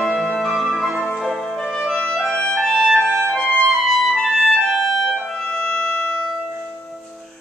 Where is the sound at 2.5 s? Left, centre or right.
Centre.